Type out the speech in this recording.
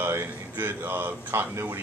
And good continuity.